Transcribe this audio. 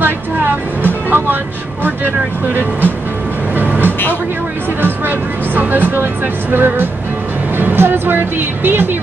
Like to have a lunch or dinner included. Over here where you see those red roofs on those buildings next to the river, that is where the B&B.